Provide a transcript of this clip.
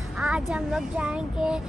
आज हम लोग जाएंगे।